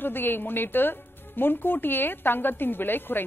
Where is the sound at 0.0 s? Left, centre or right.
Left.